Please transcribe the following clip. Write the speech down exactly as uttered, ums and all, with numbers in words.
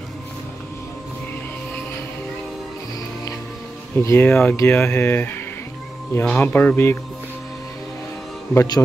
ये आ गया है, यहाँ पर भी बच्चों।